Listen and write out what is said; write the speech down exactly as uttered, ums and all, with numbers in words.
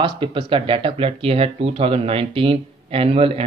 Past papers का data collect किया है two thousand nineteen annual.